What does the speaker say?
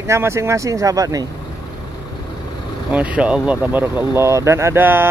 Masing-masing sahabat nih. Masya Allah, tabarakallah. Dan ada